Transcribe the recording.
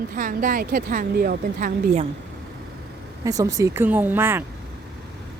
ทางได้แค่ทางเดียวเป็นทางเบี่ยง แม่สมศรีคืองงมาก